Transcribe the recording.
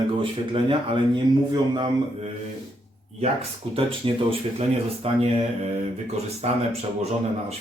Oświetlenia, ale nie mówią nam, jak skutecznie to oświetlenie zostanie wykorzystane, przełożone na oświetlenie.